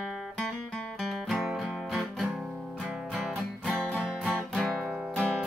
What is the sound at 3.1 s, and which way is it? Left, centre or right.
Music, centre.